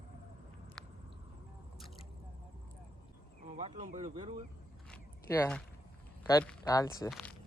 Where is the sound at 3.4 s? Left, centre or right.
Centre.